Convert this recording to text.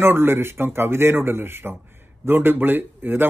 ോടുള്ളൊരു ഇഷ്ടം, കവിതേനോടുള്ളൊരു ഇഷ്ടം, ഇതുകൊണ്ട് ഇവള് എഴുതാൻ.